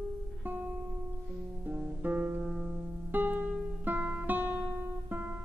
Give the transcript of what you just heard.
(no speech)